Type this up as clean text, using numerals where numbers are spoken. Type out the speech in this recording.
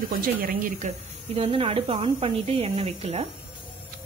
இது கொஞ்சம் இறங்கியிருக்கு. இது வந்து நான் அடுப்பு ஆன் பண்ணிவிட்டு எண்ணெய் வைக்கல.